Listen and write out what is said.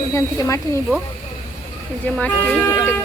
এখান থেকে মাটি নিব। এই যে মাটি, এটা।